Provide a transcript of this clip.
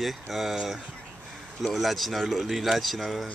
A lot of lads, you know, a lot of new lads, you know.